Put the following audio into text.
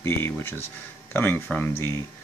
B, which is coming from the